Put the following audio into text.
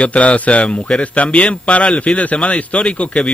Otras mujeres también para el fin de semana histórico que